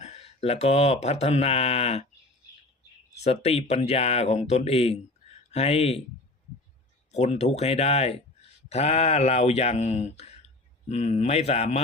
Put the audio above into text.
แล้วก็พัฒนา สติปัญญาของตนเอง ให้ พ้นทุกข์ให้ได้ ถ้าเรายัง ไม่สามารถ